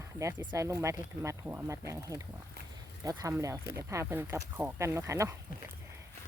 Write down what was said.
เดี๋ยวสิซอยลุงบัดเฮ็ดมัดหัวมัดหยังเฮ็ดหัว เดี๋ยวค่ำแล้วสิได้พาเพิ่นกลับขอกันเนาะค่ะเนาะ